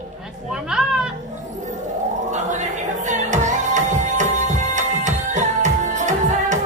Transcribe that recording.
Let's warm up.